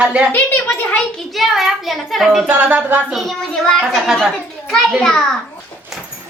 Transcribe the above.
खाल्ल्या. दिंडीमध्ये हाय की जेवाय आपल्याला, चला. हो, चला दात घासून. दिंडीमध्ये खाता, खाता. खायला.